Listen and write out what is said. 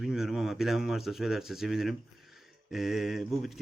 Bilmiyorum ama bilen varsa söylerse sevinirim. Bu bitki.